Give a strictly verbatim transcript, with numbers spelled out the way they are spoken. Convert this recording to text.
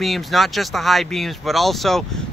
Beams, not just the high beams, but also